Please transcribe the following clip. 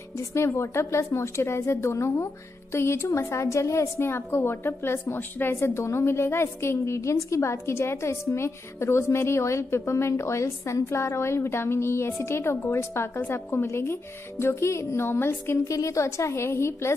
जिसमें water plus moisturiser दोनों हो। तो ये जो मसाज जेल है इसमें आपको water plus moisturiser दोनों मिलेगा। इसके इंग्रेडिएंट्स की बात की जाए तो इसमें rosemary oil, peppermint oil, sunflower oil, vitamin E acetate और गोल्ड स्पार्कल्स आपको मिलेगी, जो कि नॉर्मल स्किन के लिए तो अच्छा है ही, प्लस।